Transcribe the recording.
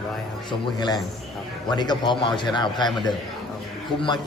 ร้อยครับ สมบูรณ์แข็งแรง ครับ วันนี้ก็พร้อมมาเอาชนะกับค่ายเหมือนเดิม ครับ คุมมา